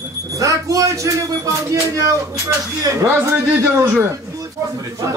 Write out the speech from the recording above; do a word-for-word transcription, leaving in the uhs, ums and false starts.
Закончили выполнение упражнений. Разрядить оружие.